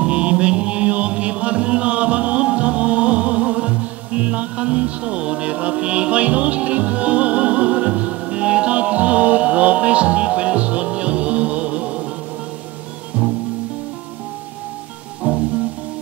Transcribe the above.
I begli occhi parlavano d'amor, la canzone rapiva i nostri cuor, ed azzurro vestì quel sogno d'or.